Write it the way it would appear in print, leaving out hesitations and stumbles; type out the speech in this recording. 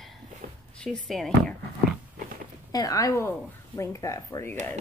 She's standing here. And I will link that for you guys.